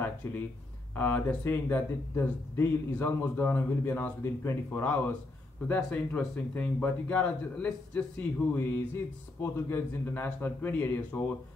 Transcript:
Actually, they're saying that the deal is almost done and will be announced within 24 hours. So that's an interesting thing. But you gotta let's just see who he is. He's Portuguese international, 28 years old.